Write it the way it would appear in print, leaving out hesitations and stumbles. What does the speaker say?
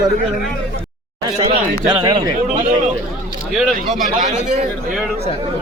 3 3 7 7.